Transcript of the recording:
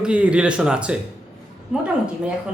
কি রিলেশন আছে? মোটামুটি, মানে এখন।